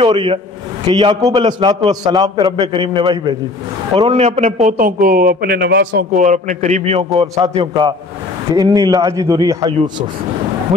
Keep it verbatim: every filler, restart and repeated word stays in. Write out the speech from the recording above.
हो रही है कि याकूब अलैहिस्सलाम पे रब करीम ने वही भेजी और उन्होंने अपने पोतों को, अपने नवासों को और अपने करीबियों को और साथियों का कि इन्नी लाजिदु रीहा यूसुफ।